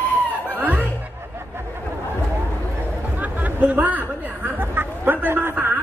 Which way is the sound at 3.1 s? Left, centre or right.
Right.